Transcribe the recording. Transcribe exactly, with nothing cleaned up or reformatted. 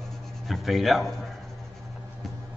and fade out.